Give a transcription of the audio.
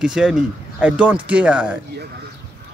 Kisheni, I don't care.